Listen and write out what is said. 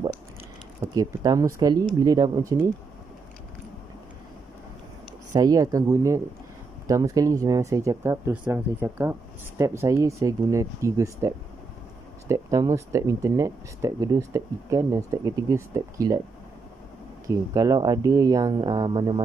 Buat. Okey, pertama sekali bila dapat macam ni, saya akan guna, pertama sekali memang saya cakap, terus terang saya cakap, step saya guna 3 step. Step pertama step internet, step kedua step ikan, dan step ketiga step kilat. Okey, kalau ada yang mana-mana.